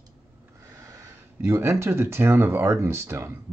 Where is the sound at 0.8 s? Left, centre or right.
Right.